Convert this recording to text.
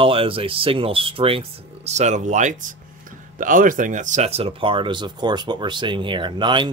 As a signal strength set of lights. The other thing that sets it apart is, of course, what we're seeing here. 9